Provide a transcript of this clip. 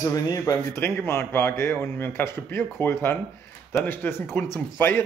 Also wenn ich beim Getränkemarkt war, gell, und mir einen Kasten Bier geholt habe, dann ist das ein Grund zum Feiern.